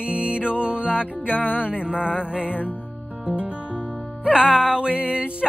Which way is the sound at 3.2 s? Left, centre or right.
Right.